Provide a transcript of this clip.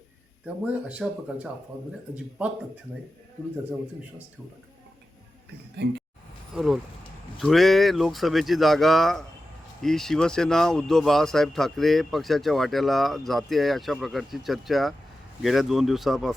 त्यामुळे अशा प्रकारच्या अफवांमध्ये अजिबात तथ्य नाही, तुम्ही त्याच्यावरती विश्वास ठेवू नका. ठीक आहे, thank you. Roll. Dhule लोकसभेची जागा ही शिवसेना उद्धव बाळासाहेब ठाकरे पक्षाच्या वाट्याला जाते आहे, अशा प्रकारची चर्चा गेल्या 2 दिवसापासून.